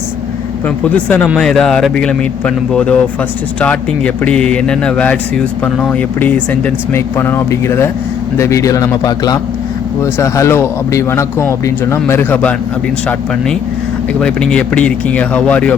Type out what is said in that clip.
இப்போ புதுசாக நம்ம எதாவது அரபிகளை மீட் பண்ணும்போதோ ஃபஸ்ட்டு ஸ்டார்டிங் எப்படி என்னென்ன வேர்ட்ஸ் யூஸ் பண்ணணும், எப்படி சென்டென்ஸ் மேக் பண்ணணும் அப்படிங்கிறத இந்த வீடியோவில் நம்ம பார்க்கலாம். ஹலோ அப்படி வணக்கம் அப்படின்னு சொன்னால் மெர்ஹபான் அப்படின்னு ஸ்டார்ட் பண்ணி, அதுக்கப்புறம் இப்போ நீங்கள் எப்படி இருக்கீங்க, how are you.